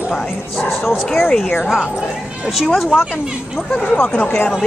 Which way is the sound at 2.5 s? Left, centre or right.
Centre.